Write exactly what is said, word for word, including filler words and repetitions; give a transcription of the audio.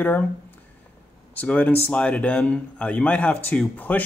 So go ahead and slide it in. Uh, you might have to push